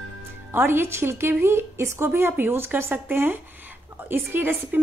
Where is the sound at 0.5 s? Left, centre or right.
Right.